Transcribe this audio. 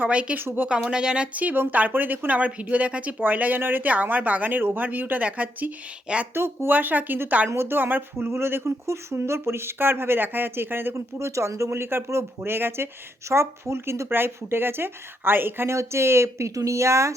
সবাইকে শুভ কামনা জানাচ্ছি। এবং তারপরে দেখুন আমার ভিডিও দেখাচ্ছি, 1 জানুয়ারিতে আমার বাগানের ওভারভিউটা দেখাচ্ছি। এত কুয়াশা, কিন্তু তার মধ্যেও আমার ফুলগুলো দেখুন খুব সুন্দর পরিষ্কারভাবে দেখা যাচ্ছে। এখানে দেখুন পুরো চন্দ্রমল্লিকার পুরো ভরে গেছে, সব ফুল কিন্তু প্রায় ফুটে গেছে। আর এখানে হচ্ছে পিটুনিয়া।